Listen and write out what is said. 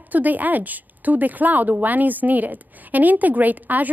To the edge, to the cloud when is needed, and integrate Azure.